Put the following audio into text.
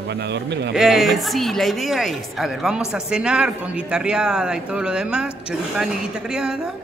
¿Van a dormir? ¿Van a dormir? Sí, la idea es, a ver, vamos a cenar con guitarreada y todo lo demás, choripán y guitarreada.